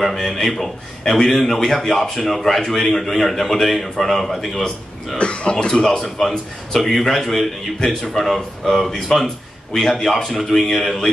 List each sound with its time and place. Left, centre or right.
0.0 s a man's voice: centre
5.1 s speech: left
6.1 s a man's voice: centre